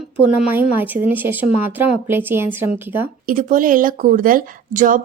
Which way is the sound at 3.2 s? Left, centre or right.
Right.